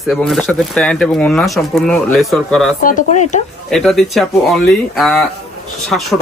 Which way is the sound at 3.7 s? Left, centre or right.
Centre.